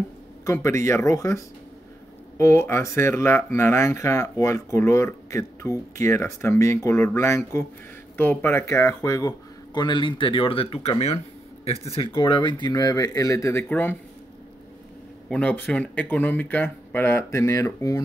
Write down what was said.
Con perillas rojas, o hacerla naranja o al color que tú quieras, también color blanco, todo para que haga juego con el interior de tu camión. Este es el Cobra 29 LTD Chrome, una opción económica para tener un